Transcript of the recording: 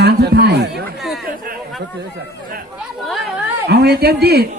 างสุดท้าย เอาให้เต็มที่